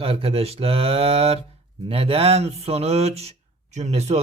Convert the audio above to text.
Arkadaşlar, neden sonuç cümlesi.